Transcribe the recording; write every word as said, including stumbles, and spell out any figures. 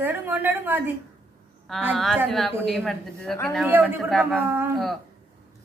எடுங்க, ஒன்று எடுங்க. ஆதி. ஆ, ஆத்திமா குட்டியும் எடுத்துட்டு. ஓகே, நான் ஊத்தி எடுத்து பார்ப்போம். ஓ.